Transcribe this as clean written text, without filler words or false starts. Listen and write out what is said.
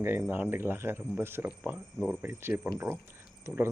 5 ஆண்டுகளாக ரொம்ப சிறப்பாக இந்த ஒரு பயிற்சியை பண்ணுறோம். தொடர்ந்து.